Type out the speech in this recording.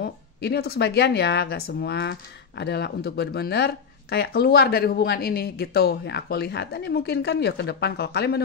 Ini untuk sebagian ya, gak semua, adalah untuk benar-benar kayak keluar dari hubungan ini gitu yang aku lihat. Dan ini mungkin kan ya ke depan kalau kalian.